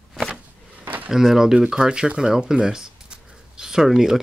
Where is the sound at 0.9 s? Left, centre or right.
Right.